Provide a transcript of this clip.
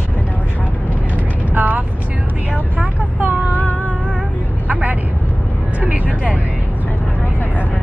And now we're traveling again. Off to the alpaca farm. I'm ready. It's gonna be a good day. I don't know if I've ever